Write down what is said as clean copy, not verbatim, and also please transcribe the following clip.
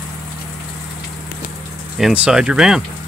Inside your van.